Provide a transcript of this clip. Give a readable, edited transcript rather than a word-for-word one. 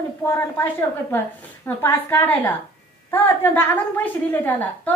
पोराला 500 रुपये पास काढायला, तर त्या दादानं पैसे दिले त्याला.